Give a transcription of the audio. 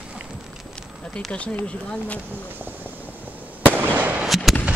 Aquel castaño.